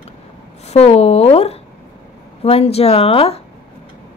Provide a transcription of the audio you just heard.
4 1 ja.